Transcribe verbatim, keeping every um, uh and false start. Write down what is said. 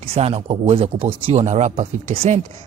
Sana kwa kuweza kupostiwa na rapper fifty Cent.